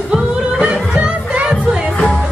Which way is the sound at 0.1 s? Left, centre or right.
Centre.